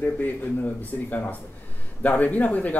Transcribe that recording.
Trebuie în biserica noastră. Dar revin la Părintele.